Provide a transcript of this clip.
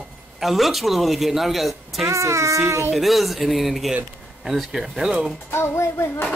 It looks really, really good. Now we got to taste it to see if it is any good. And it's here. Hello. Oh, wait, wait, hold on.